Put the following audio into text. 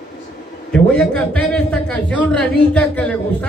Te voy a cantar esta canción, ranita, que le gusta.